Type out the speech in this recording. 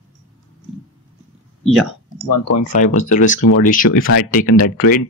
Yeah, 1.5 was the risk reward ratio if I had taken that trade.